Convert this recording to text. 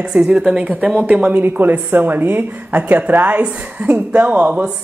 Que vocês viram também que até montei uma mini coleção ali, aqui atrás. Então, ó,